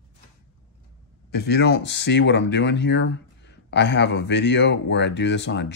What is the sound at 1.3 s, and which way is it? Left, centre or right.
Speech, left.